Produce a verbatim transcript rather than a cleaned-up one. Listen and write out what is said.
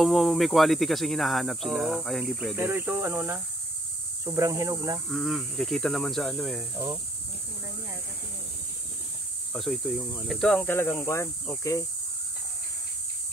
May quality kasi hinahanap sila, Oo. Kaya hindi pwede. Pero ito ano na, sobrang hinog na. Mm, kikita naman sa ano eh. Oo. Ang kulay niya kasi Oh, so ito yung ano. Ito ang talagang kwan. Okay.